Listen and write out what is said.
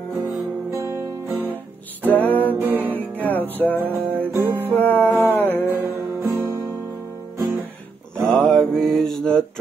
Standing outside the fire. Life is not.